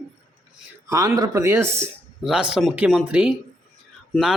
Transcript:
ఆంధ్రప్రదేశ్ రాష్ట్ర ముఖ్యమంత్రి.